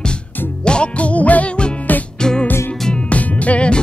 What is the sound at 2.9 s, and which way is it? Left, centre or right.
Music, left.